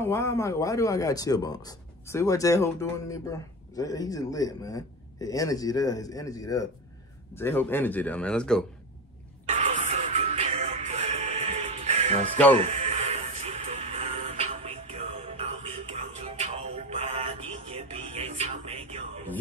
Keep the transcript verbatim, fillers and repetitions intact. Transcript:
Why am I? Why do I got chill bumps? See what J-Hope doing to me, bro? He's just lit, man. His energy there. His energy there. J-Hope energy there, man. Let's go. Let's go.